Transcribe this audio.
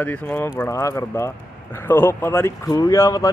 जिसमें मैं बना करदा, वो पता नहीं खू गया, पता।